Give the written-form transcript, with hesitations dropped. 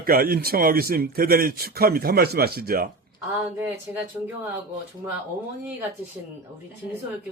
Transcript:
아까 임청화 교수님 대단히 축하합니다. 한 말씀 하시죠. 아, 네. 제가 존경하고 정말 어머니 같으신 우리 김소열.